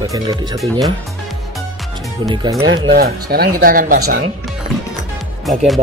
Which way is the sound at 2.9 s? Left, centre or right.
Right.